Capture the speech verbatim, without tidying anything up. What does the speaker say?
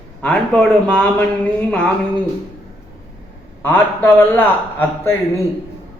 அன்போடு மாமன் நீ மாமினி, ஆட்டவல்ல அத்தை நீ.